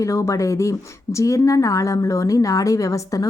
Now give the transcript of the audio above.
పిలువబడేది? జీర్ణనాళంలోని నాడీ వ్యవస్థను.